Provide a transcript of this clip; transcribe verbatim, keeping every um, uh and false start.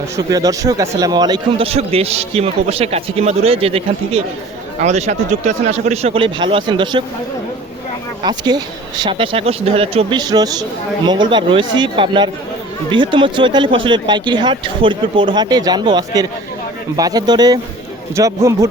সুপ্রিয় দর্শক, আসসালামু আলাইকুম। দর্শক, দেশ কিংবা প্রবাসে, কাছে কিংবা দূরে, যে যেখান থেকে আমাদের সাথে যুক্ত আছেন, আশা করি সকলেই ভালো আছেন। দর্শক, আজকে সাতাশ আগস্ট দু হাজার চব্বিশ রোজ মঙ্গলবার রয়েছি পাবনার বৃহত্তম চৈতালি ফসলের পাইকারি হাট ফরিদপুর পৌরহাটে। জানবো আজকের বাজার দরে জব, গম, ভুট্টা।